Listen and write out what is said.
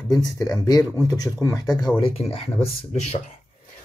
بنسة الامبير وانت مش هتكون محتاجها، ولكن إحنا بس للشرح.